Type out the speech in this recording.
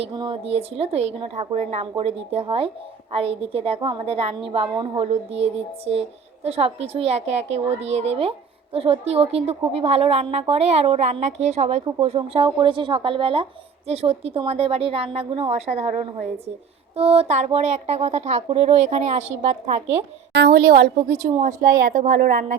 এইগুলো দিয়েছিল, তো এইগুলো ঠাকুরের নাম করে দিতে হয়। আর এইদিকে দেখো আমাদের রান্নি বামন হলুদ দিয়ে দিচ্ছে। তো সব কিছুই একে একে ও দিয়ে দেবে। তো সত্যি ও কিন্তু খুবই ভালো রান্না করে, আর ও রান্না খেয়ে সবাই খুব প্রশংসাও করেছে সকালবেলা, যে সত্যি তোমাদের বাড়ির রান্নাগুলো অসাধারণ হয়েছে। তো তারপরে একটা কথা, ঠাকুরেরও এখানে আশীর্বাদ থাকে, না হলে অল্প কিছু মশলায় এত ভালো রান্না।